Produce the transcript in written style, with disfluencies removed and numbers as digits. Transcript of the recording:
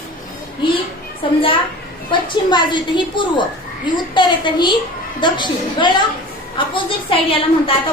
ही समजा पश्चिम बाजू आहे तर ही पूर्व, ही उत्तर आहे तर ही दक्षिण. कळलं? अपोजिट साईड याला म्हणतात. आता.